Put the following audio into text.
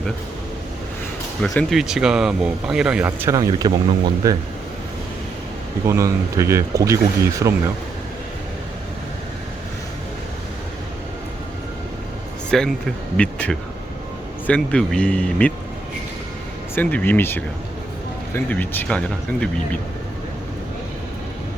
원래 샌드위치가 뭐 빵이랑 야채랑 이렇게 먹는 건데 이거는 되게 고기고기스럽네요. Sand meat, 샌드위밋, 샌드위밋이래요. 샌드위치가 아니라 샌드위밋.